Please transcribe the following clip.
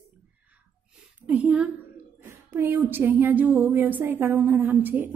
અહીંયા પણ એવું જ છે. અહીંયા જુઓ, વ્યવસાયકારોના નામ છે.